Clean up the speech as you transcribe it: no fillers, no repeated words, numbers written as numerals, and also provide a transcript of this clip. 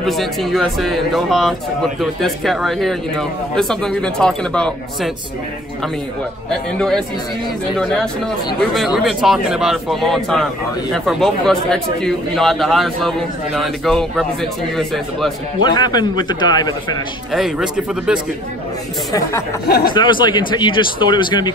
Represent Team USA in Doha with this cat right here, you know, it's something we've been talking about since, I mean, what, indoor SECs, indoor nationals? We've been talking about it for a long time. And for both of us to execute, you know, at the highest level, you know, and to go represent Team USA is a blessing. What happened with the dive at the finish? Hey, risk it for the biscuit. So that was like, you just thought it was going to be